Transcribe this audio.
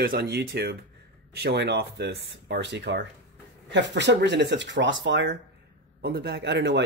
On YouTube showing off this RC car. For some reason it says Crossfire on the back. I don't know why.